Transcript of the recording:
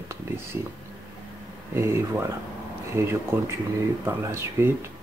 Des signes. Et voilà. Et je continue par la suite.